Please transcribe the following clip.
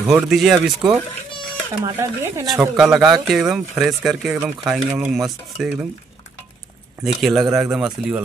घोट दीजिए अब इसको, टमाटर दिए थे ना, छोक्का लगा के एकदम फ्रेश करके एकदम खाएंगे हम लोग मस्त से एकदम। देखिए लग रहा है एकदम असली वाला।